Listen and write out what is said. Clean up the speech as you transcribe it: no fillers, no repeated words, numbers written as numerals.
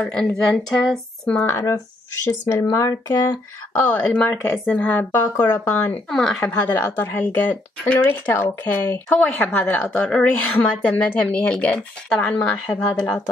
انفنتس، ما اعرف شو اسم الماركة، الماركة اسمها باكو رابان. ما أحب هذا العطر هالقد، انه ريحته okay، هو يحب هذا العطر، الريحة ما تمتها مني هالقد. طبعا ما أحب هذا العطر.